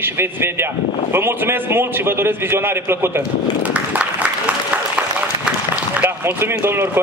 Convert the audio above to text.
Și veți vedea. Vă mulțumesc mult și vă doresc vizionare plăcută. Da, mulțumim domnilor.